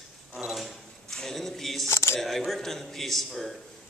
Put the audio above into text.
And in the piece, I worked on the piece for